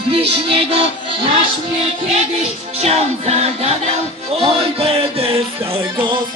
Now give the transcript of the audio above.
Bliźniego nasz mnie kiedyś ksiądz zagadał. Oj, będę z tego.